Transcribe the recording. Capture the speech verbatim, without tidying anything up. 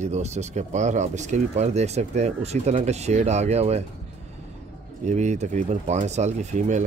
जी दोस्तों, इसके पर आप इसके भी पर देख सकते हैं, उसी तरह का शेड आ गया हुआ है। ये भी तकरीबन पाँच साल की फ़ीमेल।